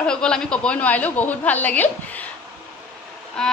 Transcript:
হৈ গ'ল, আমি ক'বই নোৱাৰিলোঁ, বহুত ভাল লাগিল।